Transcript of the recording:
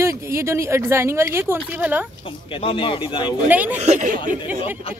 ये जो डिजाइनिंग वाली, ये कौन सी भला? नहीं।